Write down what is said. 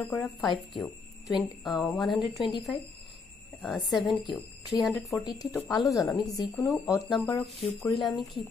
কৰা 5 cube 125, 7 cube 343। তো পালোঁ জানো? আমি যিকোনো অড নাম্বাৰক কিউব কৰিলে আমি কি?